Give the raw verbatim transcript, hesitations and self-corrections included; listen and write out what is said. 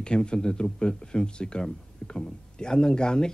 Kämpfende Truppe fünfzig Gramm bekommen. Die anderen gar nicht?